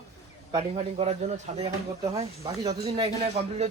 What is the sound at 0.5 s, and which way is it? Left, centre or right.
Speech, right.